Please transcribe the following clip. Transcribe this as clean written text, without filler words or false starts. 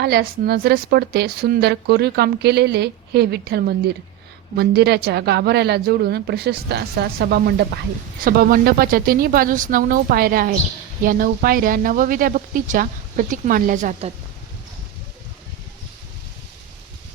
आल्यास नजरेस पडते सुंदर कोरीवकाम केलेले हे विठ्ठल मंदिर. मंदिराच्या गाभाऱ्याला जोडून प्रशस्त असा सभामंडप आहे. सभामंडपाच्या तिन्ही बाजूस नऊ नऊ पायऱ्या आहेत. या नऊ पायऱ्या नवविधा भक्तीच्या प्रतीक मानल्या जातात.